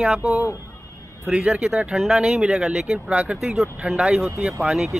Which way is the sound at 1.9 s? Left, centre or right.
Centre.